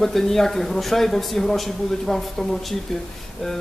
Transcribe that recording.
Ніяких грошей, бо всі гроші будуть вам в тому чіпі.